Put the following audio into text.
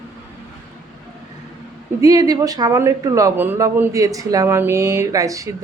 দিয়ে দিব সামান্য একটু লবণ। লবণ দিয়েছিলাম আমি রাইস সিদ্ধ।